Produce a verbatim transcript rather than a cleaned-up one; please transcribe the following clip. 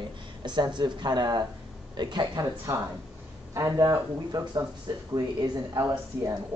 A sense of kind of kind of time. And uh, what we focused on specifically is an L S T M,